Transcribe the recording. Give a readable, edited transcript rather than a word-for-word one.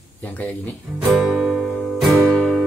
Yang kayak gini.